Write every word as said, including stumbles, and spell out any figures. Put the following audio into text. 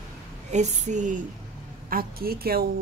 Esse aqui que é o